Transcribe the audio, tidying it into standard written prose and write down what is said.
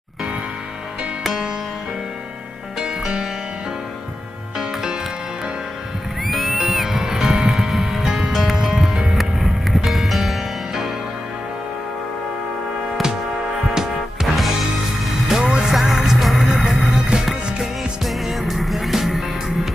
No, it sounds funny, but I just can't stand the pain.